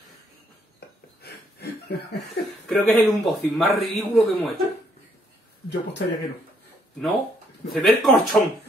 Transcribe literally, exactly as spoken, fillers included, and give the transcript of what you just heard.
Creo que es el unboxing más ridículo que hemos hecho. Yo apostaría que no. No, se ve el colchón.